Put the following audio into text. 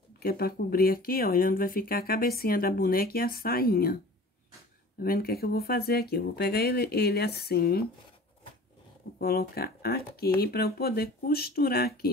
Que é pra cobrir aqui, olha, onde vai ficar a cabecinha da boneca e a sainha. Tá vendo o que é que eu vou fazer aqui? Eu vou pegar ele assim, vou colocar aqui pra eu poder costurar aqui.